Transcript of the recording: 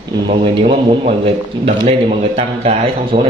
Mọi người nếu mà muốn mọi người đầm lên thì mọi người tăng cái thông số này.